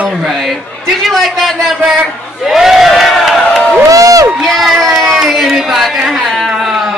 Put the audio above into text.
All right. Did you like that number? Yeah! Woo! Yay, Amy Baca.